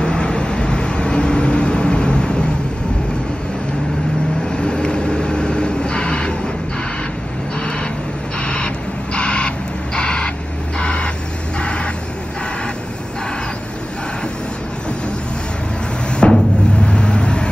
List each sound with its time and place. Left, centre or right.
0.0 s vehicle: left
4.5 s vehicle: left
8.4 s a sound: left
10.8 s vehicle: left
16.1 s a sound: left
16.8 s vehicle: left